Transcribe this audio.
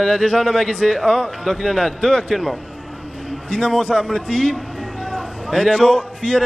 En a déjà en emmagasiné un, donc il en a deux actuellement. Dynamo sammelt ein. Hat Dynamo. Schon vier.